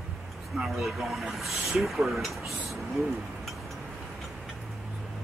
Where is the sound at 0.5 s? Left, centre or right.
Centre.